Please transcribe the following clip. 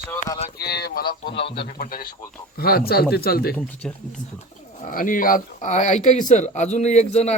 सेवक आला की मला फोन लावून द्या, मी पण त्याच्याशी बोलतो. हा, चालते चालते. तुमचं चेहरा इथून पुढं. आणि ऐका की सर, अजून एक जण.